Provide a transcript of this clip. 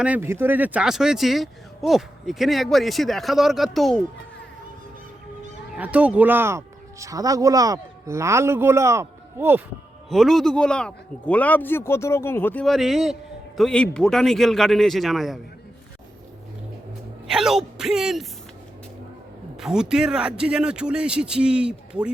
মানে ভিতরে যে চাষ হয়েছে, ওহ, এখানে একবার এসে দেখা দরকার তো। এত গোলাপ, সাদা গোলাপ, লাল গোলাপ, ওফ, হলুদ গোলাপ, গোলাপ যে কত রকম হতে পারে তো এই বোটানিক্যাল গার্ডেনে এসে জানা যাবে। হ্যালো ফ্রেন্ডস, ভূতের রাজ্যে যেন চলে এসেছি।